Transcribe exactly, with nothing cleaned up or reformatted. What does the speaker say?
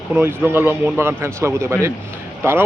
কোনো ইস্টবেঙ্গল বা Mohun Bagan fans club হতে পারে, তারাও।